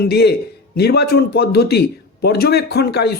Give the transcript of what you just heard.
দিয়ে নির্বাচন পদ্ধতি পর্যবেক্ষণকারী।